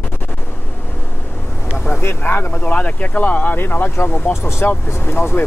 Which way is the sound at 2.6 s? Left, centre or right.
Left.